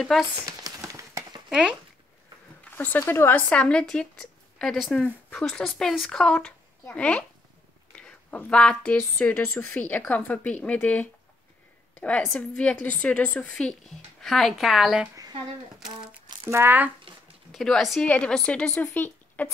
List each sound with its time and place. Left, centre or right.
0.0 s speech: centre
0.5 s a sound: right
1.5 s speech: centre
2.7 s speech: left
3.4 s a woman's voice: centre
7.9 s a sound: centre
8.5 s speech: centre
9.5 s speech: left
12.4 s a woman's voice: centre
16.6 s speech: right
17.5 s speech: centre
18.0 s a woman's voice: left